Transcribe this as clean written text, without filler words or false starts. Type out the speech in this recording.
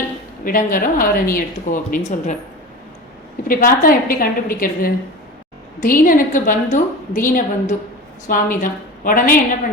விடங்கரோ அவரை நீ எடுத்துக்கோ அப்படின்னு சொல்கிறார். இப்படி பார்த்தா எப்படி கண்டுபிடிக்கிறது? தீனனுக்கு பந்து தீன பந்து சுவாமி தான். உடனே என்ன